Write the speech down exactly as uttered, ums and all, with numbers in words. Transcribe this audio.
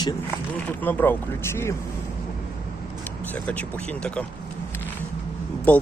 Ну, тут набрав ключі. Всяка чепухінь така.